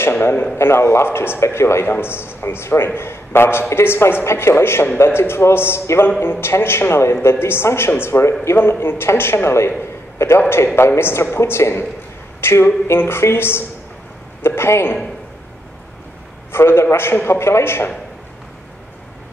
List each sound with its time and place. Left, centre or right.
0.1 s a man's voice: left
0.6 s a man's voice: left
16.5 s a man's voice: left